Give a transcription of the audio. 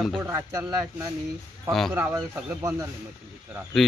पूण रातच्यान लायट ना न्ही, फट करून आवाज सगळें बंद जालें मशीन भितर.